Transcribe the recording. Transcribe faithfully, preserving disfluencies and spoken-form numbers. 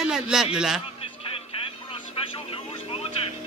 La la la la. This can-can for a special news bulletin.